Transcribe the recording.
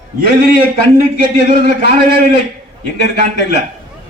எதிரியை கண்ணு கெட்டிய தூரத்துல காணவே இல்லை. எங்க இருக்கான்னு தெரியல.